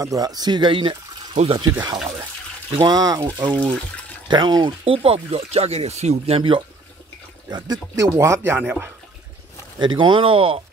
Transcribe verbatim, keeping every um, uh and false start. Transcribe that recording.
သူကစီကကြီးနဲ့ဟုတ်စားဖြစ်တဲ့ဟာပါပဲ။ဒီကောင်ကဟိုဟိုဒဏ်ကိုအိုးပေါက်ပြီးတော့ကြားခဲ့တဲ့စီကိုပြန်ပြီးတော့တစ်တစ်ဝါးပြနေပါ။အဲဒီကောင်ကတော့။